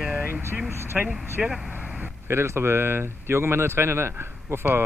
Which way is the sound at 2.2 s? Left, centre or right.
Right.